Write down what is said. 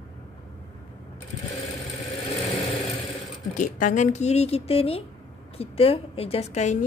Okey, tangan kiri kita ni, kita adjust kain ni.